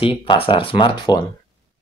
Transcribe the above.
Pasar smartphone.